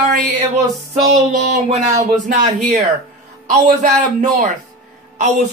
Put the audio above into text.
Sorry it was so long when I was not here. I was out up north. I was